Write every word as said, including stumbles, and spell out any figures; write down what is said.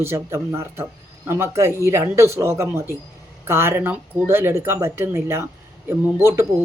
ശബ്ദം എന്നർത്ഥം. നമുക്ക് ഈ രണ്ട് ശ്ലോകം മതി, കാരണം കൂടുതലെടുക്കാൻ പറ്റുന്നില്ല, മുമ്പോട്ട് പോകും.